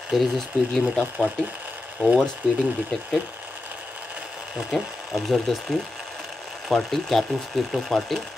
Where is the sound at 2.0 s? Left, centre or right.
Centre.